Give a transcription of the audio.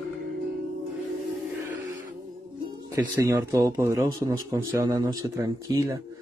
Que el Señor Todopoderoso nos conceda una noche tranquila.